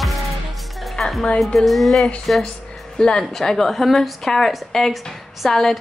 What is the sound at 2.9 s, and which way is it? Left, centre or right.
A woman's voice, centre.